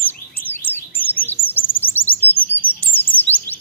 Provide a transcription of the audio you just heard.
(no speech)